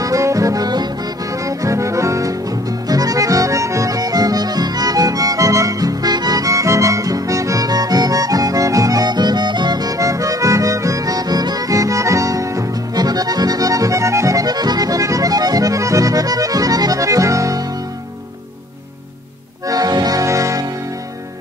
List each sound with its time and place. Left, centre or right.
0.0 s music: right
1.4 s accordion: right
19.7 s accordion: right